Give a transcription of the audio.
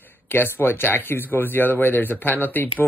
Guess what? Jack Hughes goes the other way. There's a penalty. Boom.